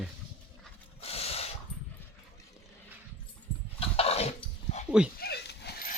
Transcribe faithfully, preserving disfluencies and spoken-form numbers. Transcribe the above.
อุ้ย.